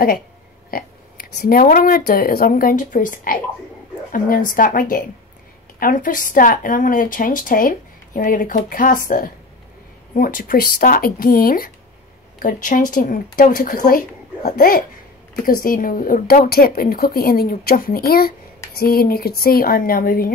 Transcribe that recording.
Okay. So now what I'm going to do is I'm going to press A. I'm going to start my game. I'm going to press start and I'm going to change team. You're going to go to Codcaster. You want to press start again. Go to change team and double tap quickly like that, because then it'll double tap and quickly and then you'll jump in the air. See, and you can see I'm now moving.